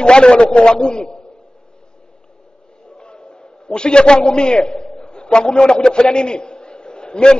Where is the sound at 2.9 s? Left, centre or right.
Left.